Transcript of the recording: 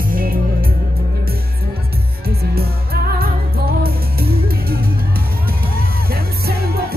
Whatever it takes is what I'm gonna do. Them say what.